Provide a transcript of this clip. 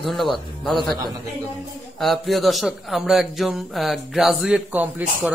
ধন্যবাদ, ভালো থাকবেন। প্রিয় দর্শক, আমরা একজন গ্রাজুয়েট কমপ্লিট করা।